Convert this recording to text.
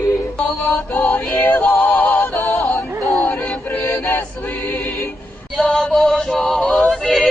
Золото і ладан дари принесли, для Божого.